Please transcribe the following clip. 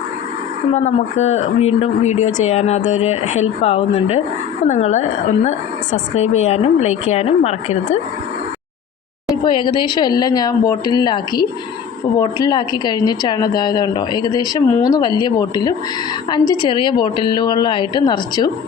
അപ്പോൾ നമുക്ക് വീണ്ടും വീഡിയോ ചെയ്യാൻ അതൊരു ഹെൽപ്പ് ആവുന്നുണ്ട്. അപ്പോൾ നിങ്ങൾ ഒന്ന് സബ്സ്ക്രൈബ് ചെയ്യാനും ലൈക്ക് ചെയ്യാനും മറക്കരുത്. ഇപ്പോൾ ഏകദേശം എല്ലാം ഞാൻ ബോട്ടിലാക്കി. ഇപ്പോൾ ബോട്ടിലാക്കി കഴിഞ്ഞിട്ടാണ് ഇതായതുണ്ടോ, ഏകദേശം 3 വലിയ ബോട്ടിലും 5 ചെറിയ ബോട്ടിലുകളിലായിട്ട് നിറച്ചു.